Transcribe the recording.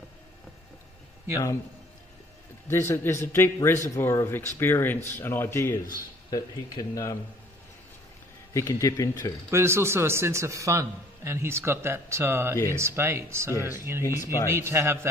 Yeah. There's a deep reservoir of experience and ideas that he can dip into. But there's also a sense of fun, and he's got that in spades. So you need to have that.